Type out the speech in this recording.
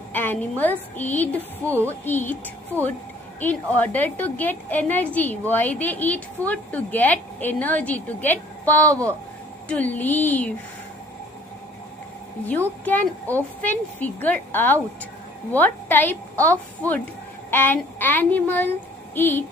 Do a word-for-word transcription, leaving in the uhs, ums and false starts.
Animals eat food, eat food in order to get energy. Why they eat food? To get energy, to get power, to live. You can often figure out what type of food an animal eats.